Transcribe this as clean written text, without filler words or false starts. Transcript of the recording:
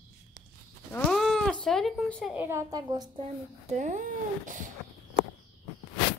Nossa, olha como ela tá gostando tanto.